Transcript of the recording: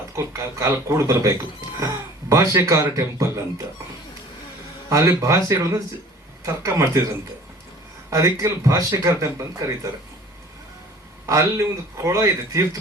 ಅದಕ್ಕೂ ಕಾಲ ಕೂಡ ಬರಬೇಕು. ಭಾಷ್ಯಕಾರ ಟೆಂಪಲ್ ಅಂತ. ಅಲ್ಲಿ ಭಾಷೆಗಳನ್ನು ತರ್ಕ ಮಾಡ್ತಿದ್ರಂತೆ. ಅದಕ್ಕೆ ಅಲ್ಲಿ ಭಾಷ್ಯಕಾರ ಟೆಂಪಲ್ ಅಂತ ಕರೀತಾರೆ. ಅಲ್ಲಿ ಒಂದು ಕೊಳ ಇದೆ, ತೀರ್ಥ.